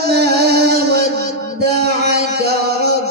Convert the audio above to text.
ما ودعك.